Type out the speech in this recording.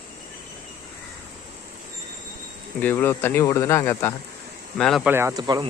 இங்கே இவ்வளோ தண்ணி ஓடுதுன்னா அங்கே தான் மேலப்பாளையம் ஆற்றுப்பாலம்.